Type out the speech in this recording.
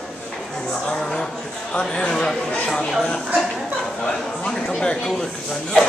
Uninterrupted shot of that. I want to come back over because I know.